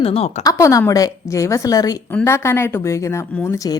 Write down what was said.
നോക്കാം. അപ്പോൾ നമ്മുടെ ജൈവ സ്ലറി ഉണ്ടാക്കാനായിട്ട് ഉപയോഗിക്കുന്ന 3 ചേരുവ.